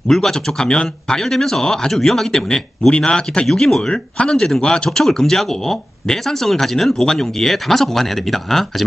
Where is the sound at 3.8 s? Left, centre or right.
Centre.